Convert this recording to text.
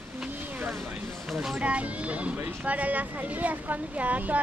Por ahí, para las salidas, cuando ya toda.